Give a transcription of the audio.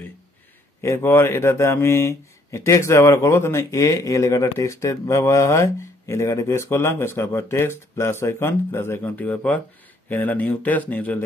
এরপর এটাতে আমি টেক্সট ব্যবহার করবো, তাহলে এ লেখাটা টেক্সটের ব্যবহার হয়। এই লেখাটি পেস্ট করলাম, পেস্ট করার পর text plus icon, plus icon tipper পর এখানে নিলাম new text, new.